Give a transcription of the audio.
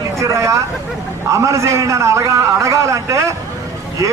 ఇచ్చిరయ్యా, అమలు చేయండి అని అడగాలంటే.